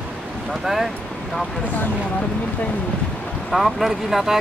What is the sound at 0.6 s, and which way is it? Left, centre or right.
Speech, centre.